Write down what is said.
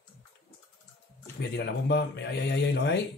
Voy a tirar la bomba. Ahí, ahí, ahí, ahí lo veis.